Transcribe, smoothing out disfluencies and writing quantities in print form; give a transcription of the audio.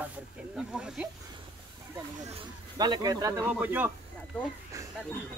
Dale, que detrás de vos voy yo.